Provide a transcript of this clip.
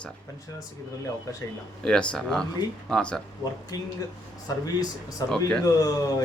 Sir. Pensioners ಇದರಲ್ಲಿ ಅವಕಾಶ ಇಲ್ಲ. Yes sir. Only ಹಾಂ sir. Working service serving.